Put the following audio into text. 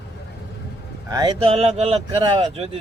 હા, એ તો અલગ અલગ કરાવે જુદી.